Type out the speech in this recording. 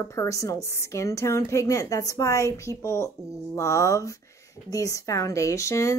Personal skin tone pigment. That's why people love these foundations.